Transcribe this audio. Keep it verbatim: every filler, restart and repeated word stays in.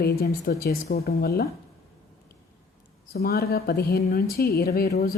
ఏజెంట్స్తో చేసుకోవటం వల్ల సుమారుగా పదిహేను నుంచి ఇరవై రోజులు.